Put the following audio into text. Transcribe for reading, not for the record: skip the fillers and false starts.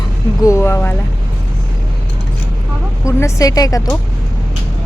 गोवावाला पूर्ण सेट आहे का तो?